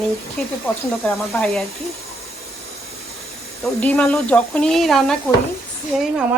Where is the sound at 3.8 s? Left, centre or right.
Centre.